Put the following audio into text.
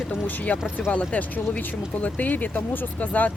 Тому що я працювала теж в чоловічому колективі, то можу сказати.